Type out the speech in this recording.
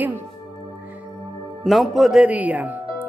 Não poderia.